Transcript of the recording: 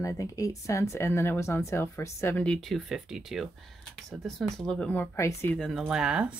I think 8 cents, and then it was on sale for $72.52. So this one's a little bit more pricey than the last.